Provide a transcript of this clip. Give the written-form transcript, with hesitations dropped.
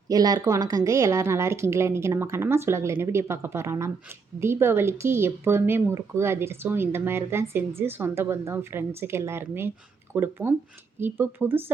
எல்லாருக்கும் வணக்கங்க. எல்லோரும் நல்லா இருக்கீங்களா? இன்றைக்கி நம்ம கண்ணம்மா சுலகில் என்ன வீடியோ பார்க்க போகிறோம்னா, தீபாவளிக்கு எப்போவுமே முறுக்கு, அதிரசம் இந்த மாதிரி தான் செஞ்சு சொந்த பந்தம் ஃப்ரெண்ட்ஸுக்கு எல்லாருமே கொடுப்போம். இப்போ புதுசாக.